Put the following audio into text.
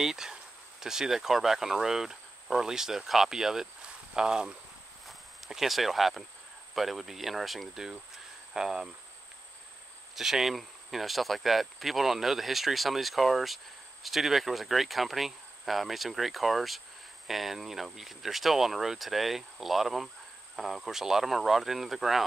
Neat to see that car back on the road, or at least a copy of it. I can't say it'll happen, but it would be interesting to do. It's a shame, you know, stuff like that. People don't know the history of some of these cars. Studebaker was a great company, made some great cars, and you know, they're still on the road today, a lot of them. Of course, a lot of them are rotted into the ground.